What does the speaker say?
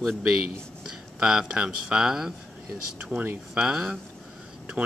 Would be 5 times 5 is 25.